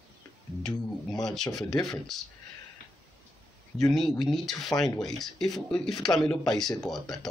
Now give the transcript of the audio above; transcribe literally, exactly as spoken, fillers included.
do much of a difference. You need we need to find ways. If if tlamehile o paise kota.